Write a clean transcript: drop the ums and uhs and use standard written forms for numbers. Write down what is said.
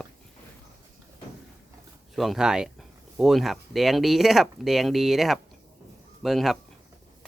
ช่วงท้ายปูนครับ แดงดีนะครับ แดงดีนะครับ เบิ้งครับ